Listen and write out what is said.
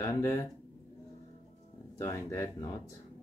Under, tying that knot.